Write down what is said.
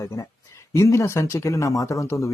ಇದ್ದೇನೆ. ಇಂದಿನ ಸಂಚಿಕೆಯಲ್ಲಿ ನಾನು ಮಾತಾಡುವಂತ ಒಂದು.